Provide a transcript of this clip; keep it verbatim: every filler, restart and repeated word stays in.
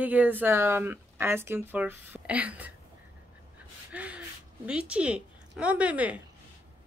Is um asking for food and Bichi, mo baby.